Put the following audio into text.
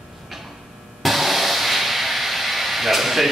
Nou, dat is